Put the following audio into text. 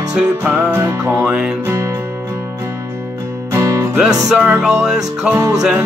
£2 coin. The circle is closing.